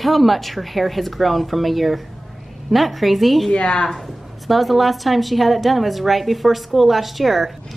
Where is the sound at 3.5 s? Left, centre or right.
Left.